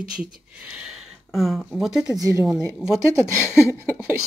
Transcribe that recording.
Отличить. Вот этот зеленый, вот этот.